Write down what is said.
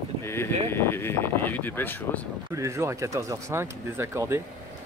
Et il y a eu des belles choses. Tous les jours à 14h05, désaccordé.